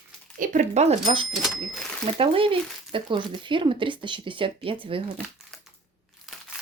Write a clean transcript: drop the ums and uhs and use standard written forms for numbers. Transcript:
І придбала два шприци. Металеві, також від фірми 365 вигода.